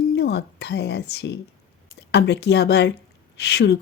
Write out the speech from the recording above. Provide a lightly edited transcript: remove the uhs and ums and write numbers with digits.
অধ্যায় আছে। আমরা কি আবার শুরু?